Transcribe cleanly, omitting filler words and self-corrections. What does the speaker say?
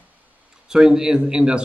Så in den.